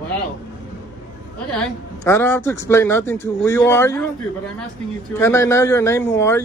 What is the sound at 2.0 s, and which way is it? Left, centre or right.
Speech, centre.